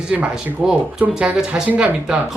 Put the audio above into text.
마시고 좀 자기가 자신감 있다.